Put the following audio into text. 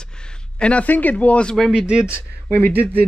And I think it was when we did the